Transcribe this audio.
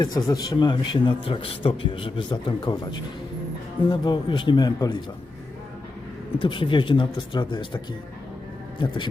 Co, zatrzymałem się na truck stopie, żeby zatankować. No bo już nie miałem paliwa. I tu przy wjeździe na autostradę jest taki, jak to się